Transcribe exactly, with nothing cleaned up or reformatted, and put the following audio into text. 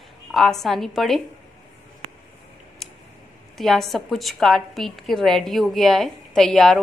आसानी पड़े। तो यहाँ सब कुछ काट पीट के रेडी हो गया है, तैयार।